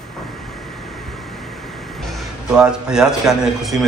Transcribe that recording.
तो आज फयाज के आने की खुशी में।